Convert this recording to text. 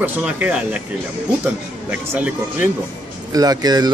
Personaje a la que le amputan, la que sale corriendo. La que